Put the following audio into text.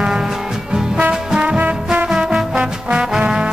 (no speech)